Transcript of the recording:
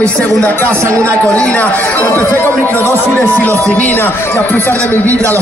Mi segunda casa en una colina. Empecé con microdosis de psilocibina y a expulsar de mi vida los